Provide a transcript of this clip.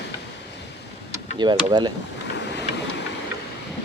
இங்கே பாருங்க வேலை.